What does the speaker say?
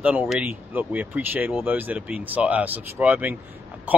Done already, look, we appreciate all those that have been subscribing,